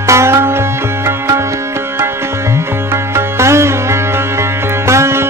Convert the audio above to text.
(no speech)